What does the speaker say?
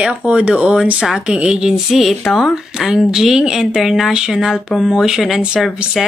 Ako doon sa aking agency, ito, ang Jing International Promotion and Services.